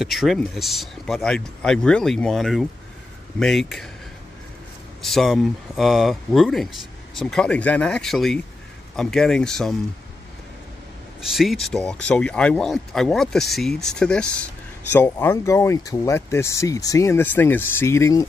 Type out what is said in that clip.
To trim this, but I really want to make some rootings, some cuttings, and actually I'm getting some seed stalks. So I want the seeds to this. So I'm going to let this seed, seeing this thing is seeding.